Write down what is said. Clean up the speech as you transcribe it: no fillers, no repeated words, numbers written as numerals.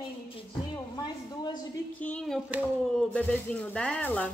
Me pediu mais duas de biquinho pro bebezinho dela.